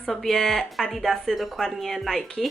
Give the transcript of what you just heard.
Sobie Adidasy, dokładnie Nike.